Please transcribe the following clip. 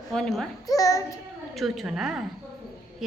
ಓ ನಿಮ್ಮ ಚೂಚುನಾ?